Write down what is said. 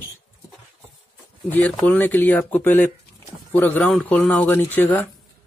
Gear खोलने के लिए आपको पहले पूरा ग्राउंड खोलना होगा नीचे का।